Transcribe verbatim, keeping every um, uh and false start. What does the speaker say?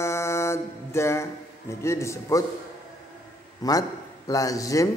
Niki disebut mad lazim.